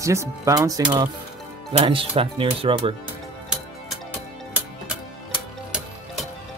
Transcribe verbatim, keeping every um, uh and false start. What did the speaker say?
Just bouncing off Vanish Fafnir's rubber.